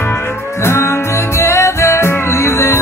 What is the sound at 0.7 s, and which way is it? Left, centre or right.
Music, left.